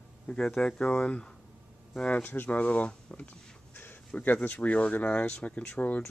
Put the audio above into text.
We got that going. Here's my little, we got this reorganized, my controller.